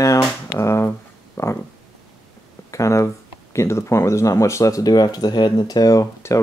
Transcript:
Now, I'm kind of getting to the point where there's not much left to do after the head and the tail. Tail